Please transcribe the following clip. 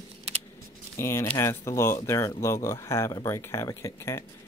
And it has their logo, Have a Break, Have a Kit Kat.